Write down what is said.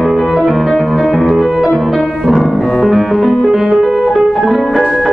(no speech)